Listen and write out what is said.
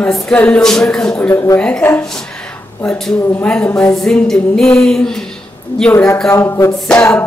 Masu kallo, barkanku da warhaka. Wato Malama Zindim ne yau na kawo muku.